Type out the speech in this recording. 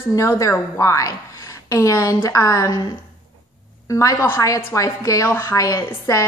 Know their why. And Michael Hyatt's wife, Gail Hyatt, said